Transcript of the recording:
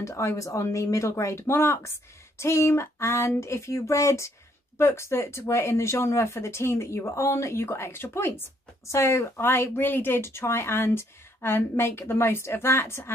I was on the Middle Grade Monarchs team, and if you read books that were in the genre for the team that you were on, you got extra points. So I really did try and make the most of that.